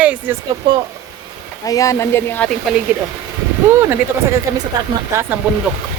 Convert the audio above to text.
Guys, Diyos ko po. Ayan, nandyan yung ating paligid, oh. Nandito kasi kami sa taas ng bundok.